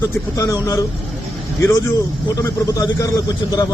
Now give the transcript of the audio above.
తిప్పుతానే ఉన్నారు. ఈరోజు కూటమి ప్రభుత్వ అధికారంలోకి వచ్చిన తర్వాత.